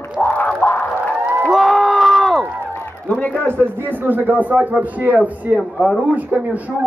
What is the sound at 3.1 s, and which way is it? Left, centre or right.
Speech, left.